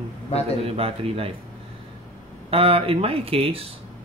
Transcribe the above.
Battery. Maganda yung battery life. In my case,